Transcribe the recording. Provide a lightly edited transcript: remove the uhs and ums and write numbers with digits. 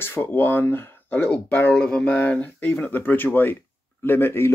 6'1", a little barrel of a man. Even at the Bridgerweight limit, he